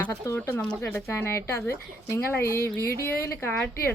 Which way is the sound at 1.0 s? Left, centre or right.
Left.